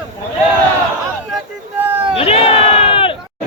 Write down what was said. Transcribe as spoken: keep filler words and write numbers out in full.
आपलं चिन्ह. घड्याळ.